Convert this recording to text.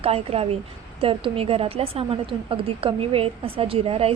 काय करावे? तर तुम्ही घरातल्या सामानातून अगदी कमी वेळेत असा जिरा राईस.